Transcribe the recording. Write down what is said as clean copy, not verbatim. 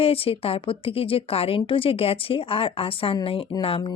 হয়েছে, তারপর থেকে যে কারেন্টও যে গেছে আর আসার নাই নাম।